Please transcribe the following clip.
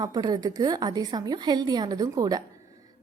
சாப்பிட்றதுக்கு அதே சமயம் ஹெல்த்தியானதும் கூட.